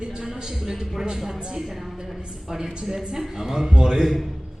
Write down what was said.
জন্য সেগুলো একটু পড়ে শোনাচ্ছি যারা আমাদের অডিয়েন্সে রয়েছেন। আমার পরে।